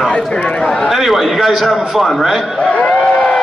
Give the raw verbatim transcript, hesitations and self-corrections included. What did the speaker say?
Anyway, you guys having fun, right?